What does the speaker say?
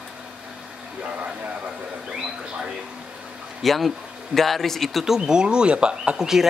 Tiaranya Raja-Raja Majapahit. Yang garis itu tuh bulu ya Pak? Aku kira.